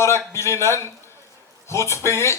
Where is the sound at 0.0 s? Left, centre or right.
Left.